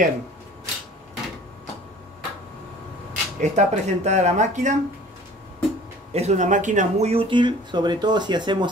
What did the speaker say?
Bien, está presentada la máquina. Es una máquina muy útil, sobre todo si hacemos